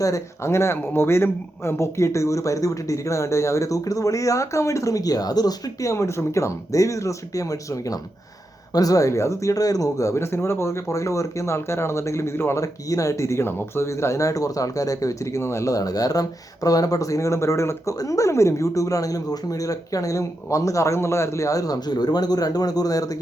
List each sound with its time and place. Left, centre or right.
0.0 s speech: left
5.9 s speech: left
10.2 s speech: left
12.6 s speech: left